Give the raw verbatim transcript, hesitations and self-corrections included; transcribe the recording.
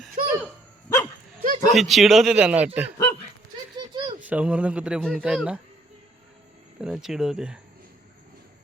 ती चिडवते त्यांना वाटतं. समोर कुत्रे भुंकतायत ना, त्यांना चिडवते.